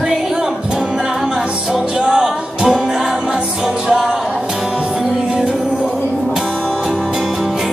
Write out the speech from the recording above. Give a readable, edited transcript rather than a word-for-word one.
I'm pulling out my soldier, pulling out my soldier for you.